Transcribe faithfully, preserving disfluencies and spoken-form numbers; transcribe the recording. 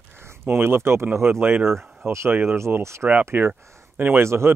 When we lift open the hood later, I'll show you there's a little strap here. Anyways, the hood